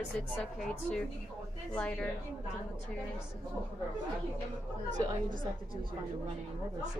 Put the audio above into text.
It's okay to lighter the materials. So all you just have to do is find a running water source.